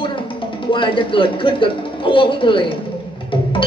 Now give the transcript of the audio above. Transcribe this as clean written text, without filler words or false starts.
นะว่าอะไรจะเกิดขึ้นกับตัวของเธอเอง